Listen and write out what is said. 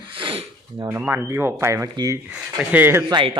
เอาน้ำมันที่หกไปเมื่อกี้ ไปเทใส่